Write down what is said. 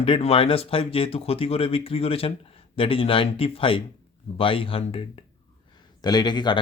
100 minus 5 যেহেতু ক্ষতি করে বিক্রি করেছেন, that is 95 by 100। তাহলে এটা কি কাটা?